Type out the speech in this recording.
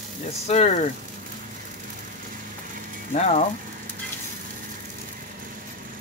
Yes, sir. Now,